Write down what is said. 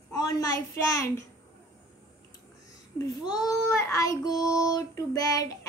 On my friend. Before I go to bed.